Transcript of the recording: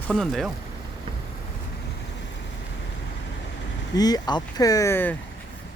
섰는데요. 이 앞에